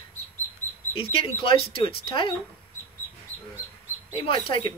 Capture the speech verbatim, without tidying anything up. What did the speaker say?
He's getting closer to its tail. Yeah. He might take it.